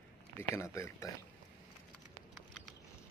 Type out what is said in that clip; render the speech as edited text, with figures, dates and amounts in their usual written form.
اللي كنعطيه للطير.